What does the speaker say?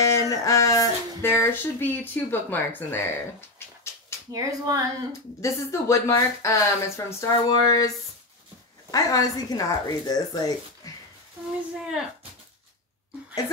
There should be two bookmarks in there. Here's one. This is the Woodmark. It's from Star Wars. I honestly cannot read this. Like, let me see it. It's